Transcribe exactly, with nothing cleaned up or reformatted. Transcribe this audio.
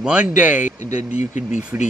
One day, and then you can be free.